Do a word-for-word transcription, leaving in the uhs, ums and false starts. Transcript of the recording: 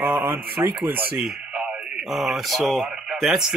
uh, on frequency. Uh, so that's